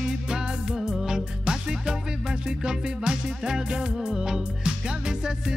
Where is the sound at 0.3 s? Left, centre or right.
Right.